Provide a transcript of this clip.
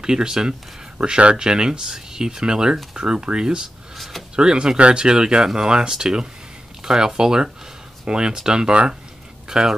Peterson, Rashard Jennings, Heath Miller, Drew Brees. So we're getting some cards here that we got in the last two. Kyle Fuller, Lance Dunbar, Kyle